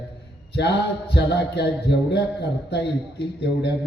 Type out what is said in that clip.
च्या चलाख्या जेवढ्या करता येतील तेवढ्या.